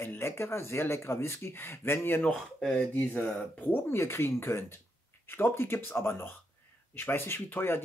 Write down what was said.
Ein leckerer, sehr leckerer Whisky. Wenn ihr noch diese Proben hier kriegen könnt. Ich glaube, die gibt es aber noch. Ich weiß nicht, wie teuer